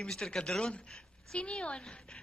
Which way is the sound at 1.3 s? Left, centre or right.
Left.